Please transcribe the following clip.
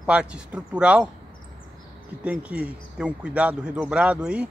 Parte estrutural, que tem que ter um cuidado redobrado aí.